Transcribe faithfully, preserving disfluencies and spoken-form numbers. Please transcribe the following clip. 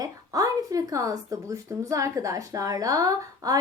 Aynı frekansta buluştuğumuz arkadaşlarla.